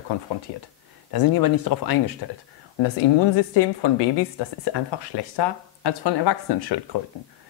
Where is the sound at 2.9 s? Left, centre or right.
Left.